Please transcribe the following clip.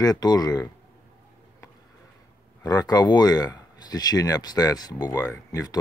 Тоже роковое стечение обстоятельств бывает. Не в то.